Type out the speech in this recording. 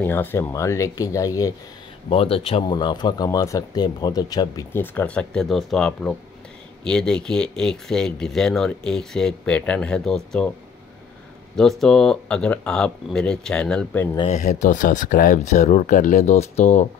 यहाँ से माल लेके जाइए, बहुत अच्छा मुनाफा कमा सकते हैं, बहुत अच्छा बिजनेस कर सकते हैं दोस्तों आप लोग। ये देखिए एक से एक डिज़ाइन और एक से एक पैटर्न है दोस्तों। दोस्तों अगर आप मेरे चैनल पे नए हैं तो सब्सक्राइब ज़रूर कर लें दोस्तों।